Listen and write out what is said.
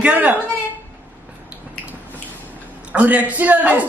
ഒരു രക്ഷയില്ലാത്ത.